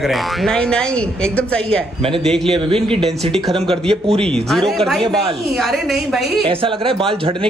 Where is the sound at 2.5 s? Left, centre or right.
Centre.